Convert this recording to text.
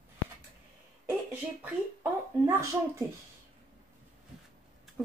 Et j'ai pris en argenté.